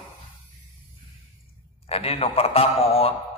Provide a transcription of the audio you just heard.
Jadi, nu pertamo,